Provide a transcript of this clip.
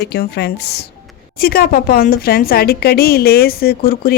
பிடிக்கும் ஃப்ரெண்ட்ஸ். சிக்கா பாப்பா வந்து ஃப்ரெண்ட்ஸ் அடிக்கடி லேஸு குர்குரி.